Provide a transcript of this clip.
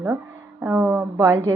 Boil.